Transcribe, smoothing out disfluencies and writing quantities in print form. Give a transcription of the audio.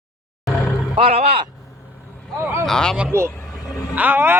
พอแล้ววะ เอาครับ มากู เอา